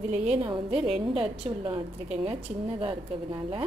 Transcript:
இதுலேயே நான் வந்து 2 அச்சு வெல்லம் எடுத்திருக்கேங்க, சின்னதாக இருக்கிறதுனால.